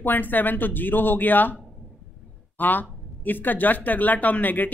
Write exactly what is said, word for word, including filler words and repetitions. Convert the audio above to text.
Point seven तो zero हो गया। हाँ, इसका जस्ट अगला टर्म नेगेटिव।